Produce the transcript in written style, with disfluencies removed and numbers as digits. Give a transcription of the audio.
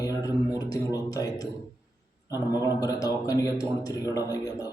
2ರಿಂದ 3 ತಿಂಗ್ಳು ಹೊತ್ತಾಯಿತು. ನನ್ನ ಮಗಳನ್ನ ಬರೀ ದವಾಖಾನಿಗೆ ತೊಗೊಂಡು ತಿರ್ಗಾಡೋದಾಗ್ಯದ.